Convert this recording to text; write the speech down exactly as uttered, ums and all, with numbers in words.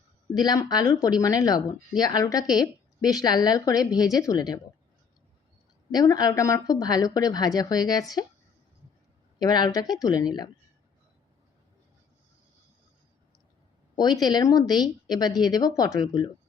দিলাম আলুর পরিমাণে লবণ। দিয়ে আলুটাকে বেশ লাল লাল করে ভেজে তুলে নেব। দেখুন, আলুটা আমার খুব ভালো করে ভাজা হয়ে গেছে। এবার আলুটাকে তুলে নিলাম। ওই তেলের মধ্যেই এবার দিয়ে দেবো পটলগুলো।